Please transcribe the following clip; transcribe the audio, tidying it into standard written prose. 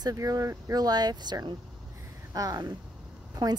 of your life, certain points.